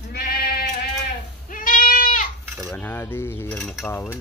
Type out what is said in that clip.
طبعا هذه هي المقاول.